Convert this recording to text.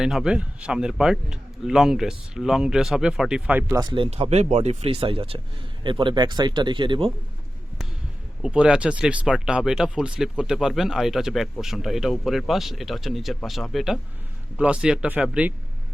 হবে সামনের part, long dress, long dress হবে, 45+ লেন্থ হবে, body free size আছে। এরপরে ব্যাক সাইডটা দেখিয়ে দিব। উপরে আছে স্লিভস পার্টটা হবে, এটা ফুল স্লিভ করতে পারবেন। আর এটা হচ্ছে ব্যাক পোর্শনটা, এটা উপরের পাশ, এটা হচ্ছে নিচের পাশে হবে। এটা গ্লসি একটা ফ্যাব্রিক।